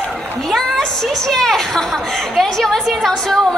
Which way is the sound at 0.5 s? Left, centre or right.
Centre.